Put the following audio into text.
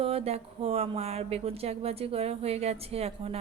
দেখো আমার বেগুন শাক ভাজি করা হয়ে গেছে। এখন।